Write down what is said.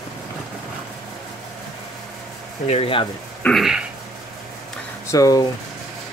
And there you have it. So